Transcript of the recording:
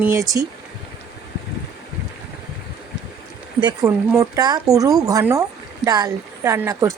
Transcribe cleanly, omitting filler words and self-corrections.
নিয়েছি। দেখুন, মোটা পুরু ঘন ডাল রান্না করছি।